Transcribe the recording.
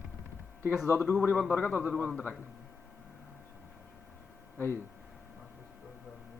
ঠিক আছে, যতটুকু পরিমাণ দরকার ততটুকু পর্যন্ত রাখলেন। এই।